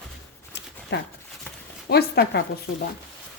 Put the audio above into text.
Так, ось така посуда.